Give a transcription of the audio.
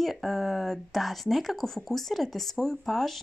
Da nekako fokusirate svoju pažnju.